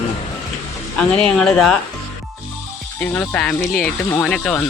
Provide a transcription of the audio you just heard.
അങ്ങനെ ഞങ്ങളിതാ ഞങ്ങൾ ഫാമിലിയായിട്ട് മോനൊക്കെ വന്നു.